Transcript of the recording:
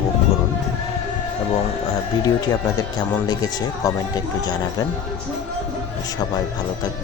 করুন এবং ভিডিওটি আপনাদের কেমন লেগেছে কমেন্টে একটু জানাবেন। সবাই ভালো থাকবেন।